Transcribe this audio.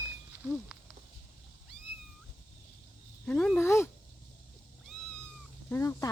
นั่นเลย ไม่ต้องตัด